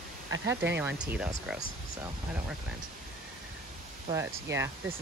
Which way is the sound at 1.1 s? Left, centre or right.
Centre.